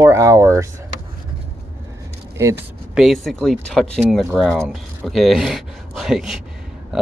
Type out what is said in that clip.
4 hours. It's basically touching the ground, okay? Like, I